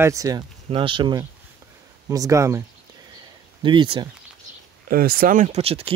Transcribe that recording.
Нашими мозгами. Дивіться, з самих початків.